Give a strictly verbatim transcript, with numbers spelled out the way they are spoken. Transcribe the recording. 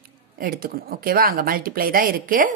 எடுத்துக்கணும். ஓகேவா? அங்கே மல்டிப்ளை தான் இருக்கு.